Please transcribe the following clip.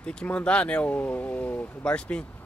Tem que mandar, né, o bar spin.